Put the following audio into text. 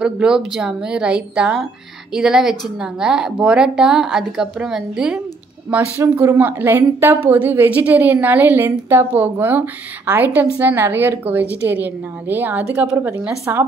அப்புறம் குலோப் ஜாமு, ரைத்தா இதெல்லாம் வச்சுருந்தாங்க. பரோட்டா, அதுக்கப்புறம் வந்து மஷ்ரூம் குருமா. லென்த்தாக போகுது, வெஜிடேரியன்னாலே லென்த்தாக போகும். ஐட்டம்ஸ்லாம் நிறைய இருக்கும் வெஜிடேரியன்னாலே. அதுக்கப்புறம் பார்த்திங்கன்னா.